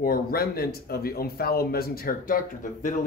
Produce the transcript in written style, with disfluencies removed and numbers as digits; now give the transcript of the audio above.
or remnant of the omphalomesenteric duct, or the